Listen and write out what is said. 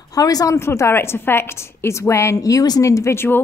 Horizontal direct effect is when you as an individual